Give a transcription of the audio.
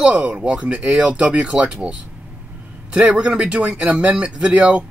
Hello and welcome to ALW Collectibles. Today we're going to be doing an amendment video.